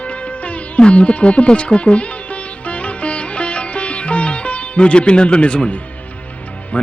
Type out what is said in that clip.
నా మీద కోపం తెచ్చుకోకు. నువ్వు చెప్పిన దాంట్లో నిజముంది.